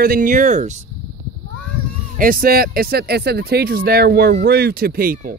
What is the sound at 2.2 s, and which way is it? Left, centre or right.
Speech, right.